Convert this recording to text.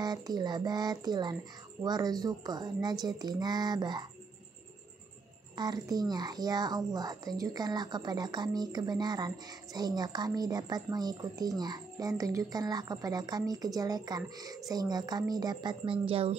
Batila batilan warzuqna ijtinabah. Artinya, ya Allah, tunjukkanlah kepada kami kebenaran sehingga kami dapat mengikutinya, dan tunjukkanlah kepada kami kejelekan sehingga kami dapat menjauhinya.